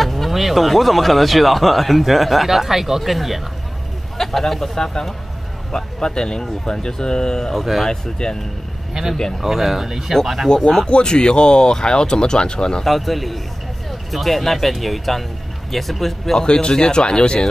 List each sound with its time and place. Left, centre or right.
0.0 s speech: centre
4.2 s speech: centre; by 8.4 s left
9.0 s speech: centre
9.4 s speech: centre
10.9 s speech: left
12.8 s speech: centre
16.3 s speech: left